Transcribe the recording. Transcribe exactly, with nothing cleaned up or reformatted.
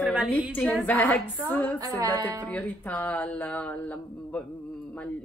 Valigie. Knitting bags, Esatto, se date eh. priorità alla, alla bo- magli-